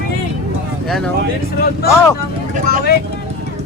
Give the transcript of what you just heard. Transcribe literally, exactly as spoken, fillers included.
Ayan oh. Dennis Rodman Oh! ng Bocaue.